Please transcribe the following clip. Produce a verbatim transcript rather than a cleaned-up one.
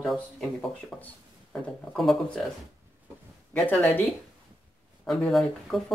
House in my box shorts. And then I'll come back upstairs, get a lady, and be like, go for.